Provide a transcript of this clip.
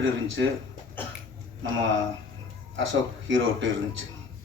இருந்துச்சு, நம்ம அசோக் ஹீரோட்டு இருந்துச்சு.